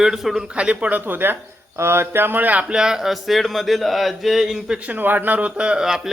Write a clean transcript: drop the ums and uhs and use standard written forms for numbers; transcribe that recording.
Bed सोडून खाली पडत होत्या. त्यामुळे आपल्या शेडमधील जे इन्फेक्शन वाढणार होतं आपल्या.